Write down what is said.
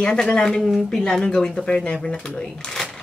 Ang tagal namin pinlanong gawin to pero never natuloy.